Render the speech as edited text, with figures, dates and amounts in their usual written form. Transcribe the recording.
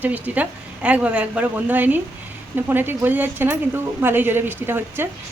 বৃষ্টিটা একভাবে একবারও বন্ধ হয়নি, মানে ফোনে ঠিক বোঝা যাচ্ছে না, কিন্তু ভালোই জোরে বৃষ্টিটা হচ্ছে।